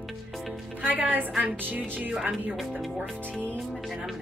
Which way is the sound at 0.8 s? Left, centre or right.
Right.